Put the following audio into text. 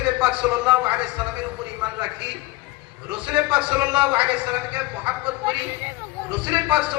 পাক সাল্লাল্লাহু আলাইহি সাল্লামের উপর ঈমান রাখি, রসুল পাক সাল্লাল্লাহু আলাইহি সাল্লামকে মহব্বত করি, রসুল পাক।